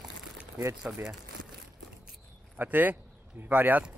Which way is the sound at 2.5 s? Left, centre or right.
Right.